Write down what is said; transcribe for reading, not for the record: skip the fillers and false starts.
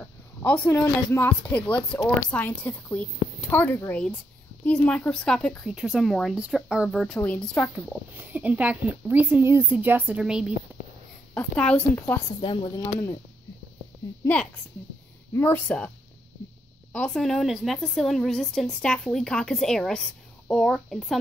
Also known as moss piglets, or scientifically tardigrades, these microscopic creatures are virtually indestructible. In fact, recent news suggests that there may be 1,000 plus of them living on the moon. Next, MRSA, also known as methicillin-resistant Staphylococcus aureus, or in some